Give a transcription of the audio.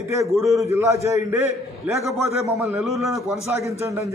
అయితే గూడూరు జిల్లా చేయండి, లేకపోతే మమ్మల్ని నెల్లూరులోనే కొనసాగించండి అని.